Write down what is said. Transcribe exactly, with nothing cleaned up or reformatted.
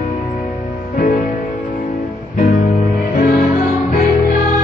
(no speech)